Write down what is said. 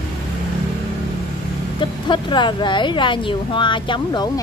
Kích thích ra rễ ra nhiều hoa, chống đổ.